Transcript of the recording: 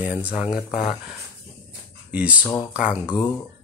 Sanget, Pak. Iso kanggo.